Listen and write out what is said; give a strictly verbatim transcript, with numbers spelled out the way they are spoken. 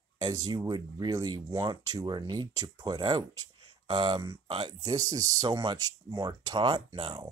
as you would really want to or need to put out. Um, I, this is so much more taut now.